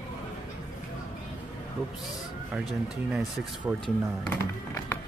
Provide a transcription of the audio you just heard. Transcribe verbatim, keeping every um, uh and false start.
Oops, Argentina is six forty-nine.